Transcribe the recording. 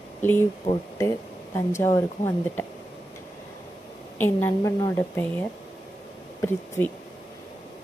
Leave போட்டு தஞ்சாவூருக்கும் வந்துட்டேன். என் நண்பனோட பெயர் பிருத்வி.